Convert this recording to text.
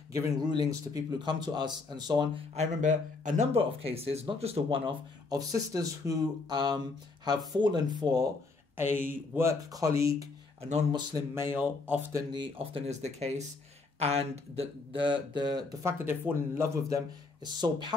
Giving rulings to people who come to us and so on. I remember a number of cases, not just a one-off, of sisters who have fallen for a work colleague, a non-Muslim male, often is the case, and the fact that they've fallen in love with them is so